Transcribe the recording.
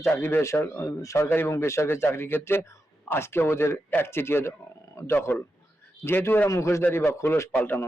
চাকরি, সরকারি এবং বেসরকারি চাকরির ক্ষেত্রে আজকে ওদের একচেটিয়া দখল, যেহেতু ওরা মুখোশধারী বা খোলস পাল্টানো।